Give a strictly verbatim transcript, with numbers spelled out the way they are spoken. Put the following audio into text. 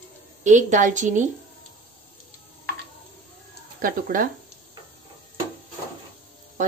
एक दालचीनी का टुकड़ा और।